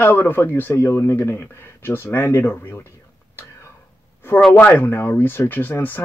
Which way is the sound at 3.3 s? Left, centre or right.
Left.